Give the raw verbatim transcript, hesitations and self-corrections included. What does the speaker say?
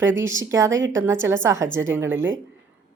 പ്രതീക്ഷിക്കാതെ കിട്ടുന്ന ചില സാഹചര്യങ്ങളിൽ.